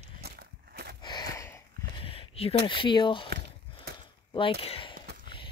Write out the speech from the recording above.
You're going to feel like